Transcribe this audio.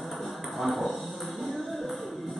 1-4.